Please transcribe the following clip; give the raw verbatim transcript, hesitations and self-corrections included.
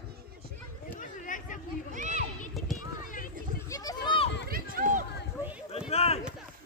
Играй!